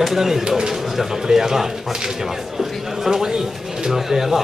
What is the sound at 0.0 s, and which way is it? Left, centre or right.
Speech, centre.